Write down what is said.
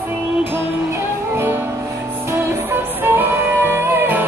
成朋友，誰心死？